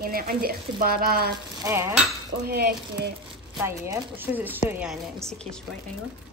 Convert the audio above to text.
يعني عندي اختبارات. إيه. وهيك. طيب وشو يعني؟ امسكي شوي. أيوه.